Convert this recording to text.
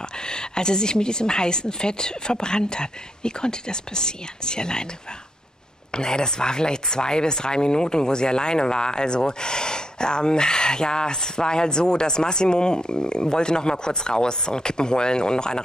Als sie sich mit diesem heißen Fett verbrannt hat. Wie konnte das passieren, dass sie alleine war? Naja, das war vielleicht 2 bis 3 Minuten, wo sie alleine war. Also ja, es war halt so, dass Massimo wollte noch mal kurz raus und Kippen holen und noch eine